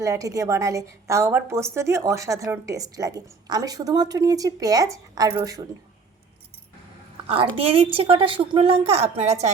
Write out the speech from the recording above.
বাটি দিয়ে বানালে, তাও আবার পোস্ত দিয়ে অসাধারণ টেস্ট লাগে। আমি শুধুমাত্র নিয়েছি পেঁয়াজ আর রসুন, আর দিয়ে দিচ্ছি কটা শুকনো লঙ্কা। আপনারা চাইলে।